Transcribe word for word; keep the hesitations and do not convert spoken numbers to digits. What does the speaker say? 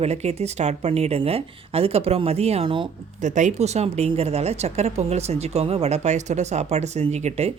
விளக்கேற்றி ஸ்டார்ட் பண்ணிவிடுங்க. அதுக்கப்புறம் மதியானம் இந்த தைப்பூசம் அப்படிங்கிறதால சக்கரை பொங்கல் செஞ்சுக்கோங்க. வடை பாயசத்தோட சாப்பாடு செஞ்சுக்கிட்டு.